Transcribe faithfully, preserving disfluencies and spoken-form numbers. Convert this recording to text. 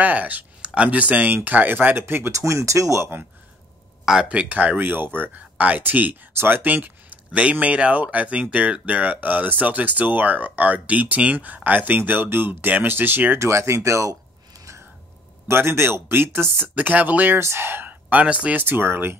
Trash. I'm just saying, if I had to pick between the two of them, I pick Kyrie over I T. So I think they made out. I think they're, they're, uh, the Celtics still are, are a deep team. I think they'll do damage this year. Do I think they'll Do I think they'll beat the, the Cavaliers? Honestly, it's too early.